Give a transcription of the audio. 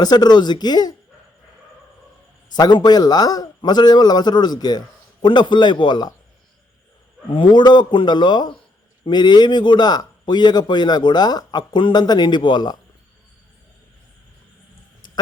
మరుసటి రోజుకి సగం పోయల్లా, మరుసటి ఏమల్లా, మరుసటి రోజుకి కుండ ఫుల్ అయిపోవాలా. మూడవ కుండలో మీరేమి కూడా పొయ్యకపోయినా కూడా ఆ కుండంతా నిండిపోవాలా.